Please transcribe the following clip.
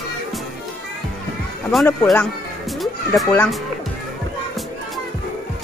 Abang udah pulang? Udah pulang?